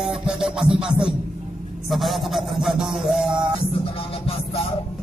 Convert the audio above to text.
Pedok masing-masing supaya tidak terjadi setelah lepas start.